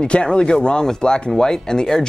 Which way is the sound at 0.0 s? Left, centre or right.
Left.